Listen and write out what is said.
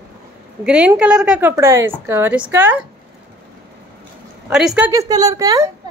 Green colour का कपड़ा है इसका। और इसका किस कलर का है?